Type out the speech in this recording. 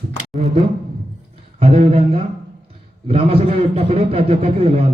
వద్దు. అదేవిధంగా గ్రామ సభ పెట్టినప్పుడు ప్రతి ఒక్కరికి తెలవాలి.